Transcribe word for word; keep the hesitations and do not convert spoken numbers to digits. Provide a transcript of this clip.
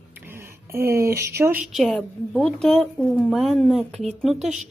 Що ще буде у мене квітнути?